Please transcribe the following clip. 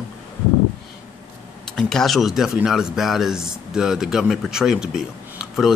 And Castro is definitely not as bad as the government portray him to be. For those